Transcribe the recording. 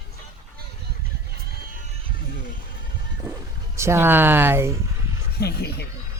Chai.